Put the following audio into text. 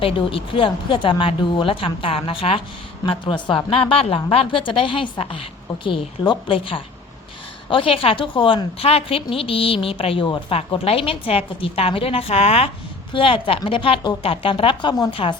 ไปดูอีกเครื่องเพื่อจะมาดูและทำตามนะคะ มาตรวจสอบหน้าบ้านหลังบ้านเพื่อจะได้ให้สะอาด โอเค ลบเลยค่ะ โอเคค่ะทุกคน ถ้าคลิปนี้ดีมีประโยชน์ฝากกดไลค์เม้นแชร์กดติดตามให้ด้วยนะคะ เพื่อจะไม่ได้พลาดโอกาสการรับข้อมูลข่าว